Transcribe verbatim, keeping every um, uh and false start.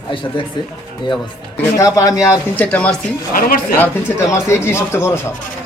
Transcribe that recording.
আইসা দেখছে এই অবস্থা। সাপ আমি আর তিন চারটা মারছি, আর তিন চারটা মারছি, এইটি সবচেয়ে বড় সাপ।